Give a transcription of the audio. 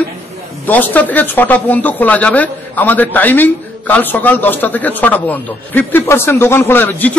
10টা থেকে 6টা পর্যন্ত খোলা যাবে। আমাদের টাইমিং কাল সকাল 10টা থেকে 6টা পর্যন্ত। 50% দোকান খোলা যাবে।